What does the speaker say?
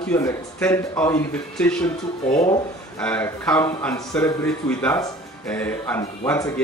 You and extend our invitation to all. Come and celebrate with us. And once again,